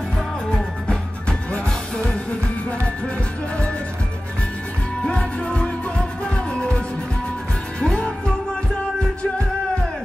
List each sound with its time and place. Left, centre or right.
1.5 s music: centre
5.0 s music: centre
7.8 s music: centre